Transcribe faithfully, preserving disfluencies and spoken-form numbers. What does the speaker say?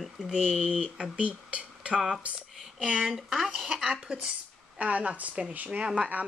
The uh, beet tops, and I, I put, uh, not spinach, I, I'm